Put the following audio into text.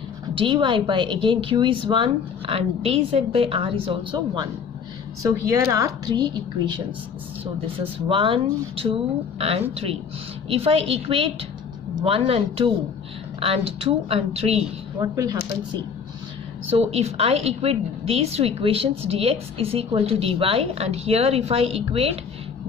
Dy by, again q is 1 and dz by r is also 1. So here are three equations. So this is 1, 2 and 3. If I equate 1 and 2 and 2 and 3, what will happen? See. So if I equate these two equations, dx is equal to dy, and here if I equate